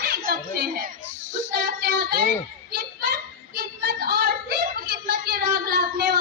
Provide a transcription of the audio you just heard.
कब से है। उस तरफ से आकर किस्मत, किस्मत और सिर्फ किस्मत के राग लापने।